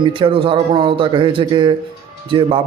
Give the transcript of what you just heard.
મિથ્યા દોષ આરોપણ આવતા કહે છે કે જે બાબા.